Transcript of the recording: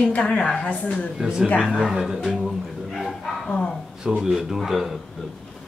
感染还是这是敏感 ringworm 来的，ringworm 来的。哦。 So we will do the.